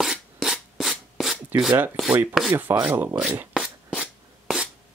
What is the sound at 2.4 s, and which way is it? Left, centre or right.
Speech, centre.